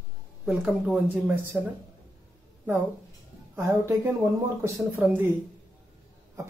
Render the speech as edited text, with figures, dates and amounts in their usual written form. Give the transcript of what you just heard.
Welcome to 1G Maths channel. Now I have taken one more question from the